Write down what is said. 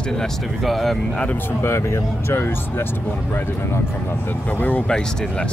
In Leicester, we've got Adam's from Birmingham, Joe's Leicester born and bred, and then I'm from London. But we're all based in Leicester.